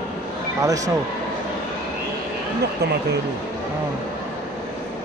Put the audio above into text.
على شنو؟ النقطة معناتها.